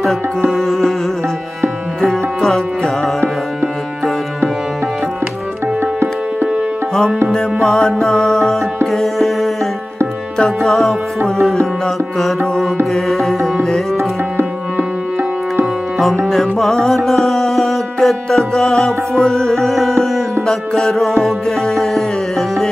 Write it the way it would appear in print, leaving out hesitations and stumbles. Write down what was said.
तक दिल का क्या रंग करूं। हमने माना के तगाफुल न करोगे, लेकिन हमने माना के तगाफुल न करोगे।